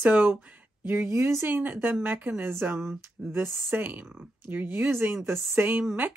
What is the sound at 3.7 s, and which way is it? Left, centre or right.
Speech, right.